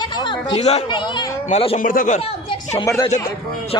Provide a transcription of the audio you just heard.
ठीक आहे, मला 100चा कर, 100चा याच्यात.